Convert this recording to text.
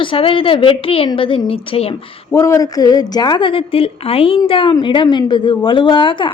100% வெற்றி என்பது நிச்சயம். ஒருவருக்கு ஜாதகத்தில் 5ஆம் இடம் என்பது வலுவாக